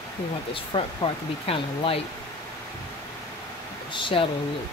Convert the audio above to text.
We want this front part to be kind of light, shadow look.